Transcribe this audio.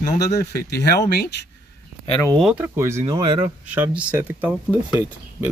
Não dá defeito. E realmente era outra coisa e não era chave de seta que estava com defeito.